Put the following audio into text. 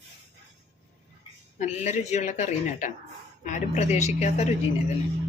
നല്ല രുചിയുള്ള കറീന കേട്ടോ. ആരും പ്രതീക്ഷിക്കാത്ത രുചിയാണ് ഇതിന്.